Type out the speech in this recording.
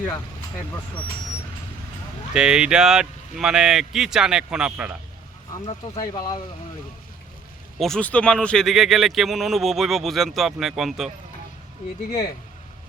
এক বছর। তো এইটা মানে কি চান এখন আপনারা? আমরা তো চাই বালা লেগে। অসুস্থ মানুষ এদিকে গেলে কেমন অনুভব হইব বুঝেন তো আপনি কোন তো? এদিকে।